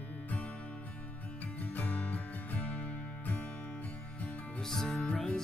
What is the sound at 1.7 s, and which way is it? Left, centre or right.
Music, left.